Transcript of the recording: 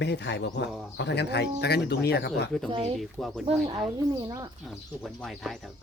ไม่ให้ถ่ายบ่พ่อ บ่ เอาถ้างั้นถ่ายถ้างั้นอยู่ตรงนี้นะครับพ่อ เอออยู่ตรงนี้ดีกว่าเพิ่น เบิ่งเอาอยู่นี่เนาะ เออคือเพิ่นไหว้ท้ายแต่